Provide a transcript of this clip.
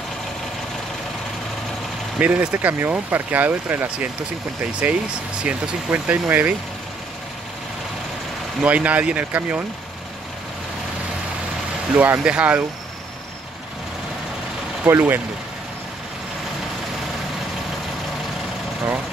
Miren este camión parqueado entre las 156, 159. No hay nadie en el camión. Lo han dejado poluendo, ¿no?